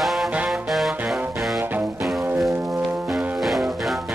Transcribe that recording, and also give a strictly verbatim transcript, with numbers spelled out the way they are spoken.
(no speech)